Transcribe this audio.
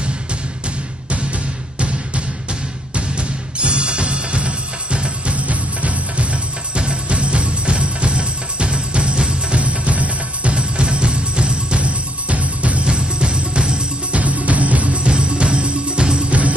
(no speech)